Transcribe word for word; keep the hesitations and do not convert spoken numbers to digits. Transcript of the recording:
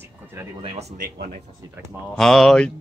こちらでございますので、ご案内させていただきます。はーい。